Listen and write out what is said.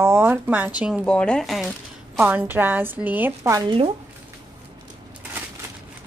Dark matching border and கான்ட்ராஸ்ட்லேயே பல்லு.